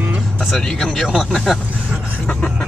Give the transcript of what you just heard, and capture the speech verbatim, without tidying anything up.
I said, are you gonna get one now?